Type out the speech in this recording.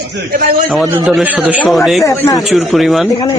আমাদের দলের সদস্য অনেক, প্রচুর পরিমাণ।